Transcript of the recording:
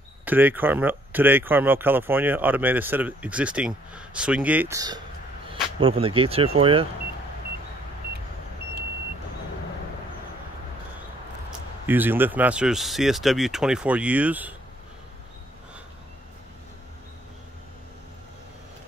Today, Carmel, California, automated set of existing swing gates. We'll open the gates here for you. Using LiftMaster's CSW24Us.